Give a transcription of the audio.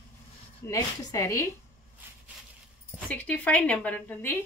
Next sari 65 number ఉంటుంది.